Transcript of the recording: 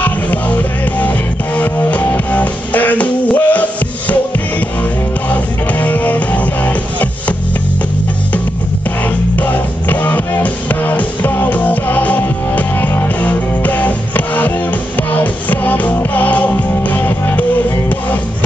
Something. And the world seems so deep, noisy, deep insane. But one thing down the. That body wants some more. No one.